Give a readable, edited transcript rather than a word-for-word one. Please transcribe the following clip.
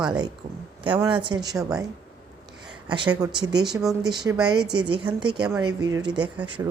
আলাইকুম। কেমন আছেন সবাই? আশা করছি দেশ এবং দেশের বাইরে যে যেখান থেকে আমার এই ভিডিওটি দেখা শুরু।